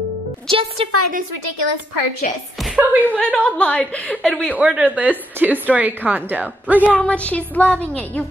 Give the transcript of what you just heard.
Justify this ridiculous purchase. So we went online and we ordered this 2-story condo. Look at how much she's loving it, you